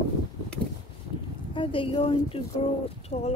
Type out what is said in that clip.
Are they going to grow taller?